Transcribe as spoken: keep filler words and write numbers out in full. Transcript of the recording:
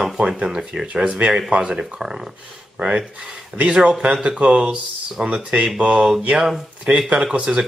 Point in the future. It's very positive karma, right? These are all pentacles on the table. Yeah, Three of Pentacles is a